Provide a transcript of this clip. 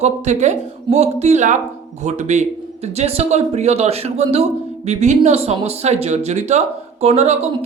থেকে মুক্তি লাভ ঘটবে। যে সকল প্রিয় দর্শক বন্ধু বিভিন্ন সমস্যায় জর্জরিত, কোনোরকম।